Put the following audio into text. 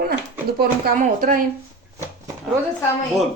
ना, दुपारून कामं होत राहील, रोजच काम आहे. बोल.